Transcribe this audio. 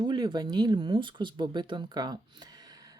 Ваніль, мускус, боби тонка.